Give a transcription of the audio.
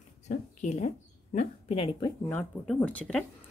So கீழே நான் பின்னாடி போய் நாட் போட்டு முடிச்சுக்கிறேன்.